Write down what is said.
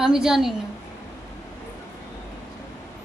আমি জানি না।